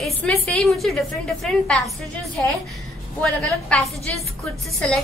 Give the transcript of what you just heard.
इसमें से ही मुझे different different passages है, वो अलग अलग पैसेजेस खुद से सेलेक्ट।